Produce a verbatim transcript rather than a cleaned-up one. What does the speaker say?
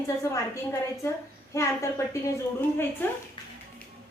इंचाचं marking करायचं, हे आंतरपट्टीने जोडून घ्यायचं.